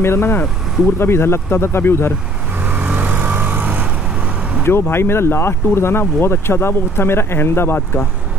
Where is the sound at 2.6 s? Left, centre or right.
Right.